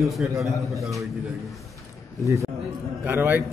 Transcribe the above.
उसके अकॉर्डिंग उन पर कार्रवाई की जाएगी। जी सर। कार्रवाई।